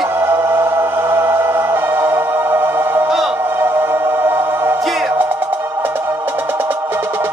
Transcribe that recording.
Yeah.